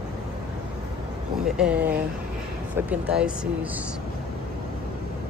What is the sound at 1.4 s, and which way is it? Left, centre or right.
Speech, centre.